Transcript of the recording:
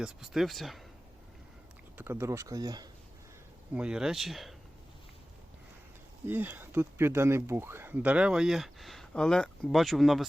Я спустився. Тут така дорожка є, мої речі. І тут Південний Буг. Дерева є, але бачу на